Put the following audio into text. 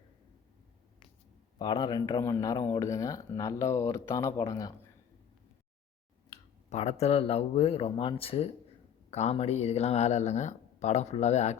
படம் 2.5 மணி நேரம் ஓடுதுங்க. நல்ல ஒர்த்தான படங்க. படத்தில் love, romance, comedy இதுக்கெல்லாம் வேலை இல்லைங்க. படம் ஃபுல்லாகவே.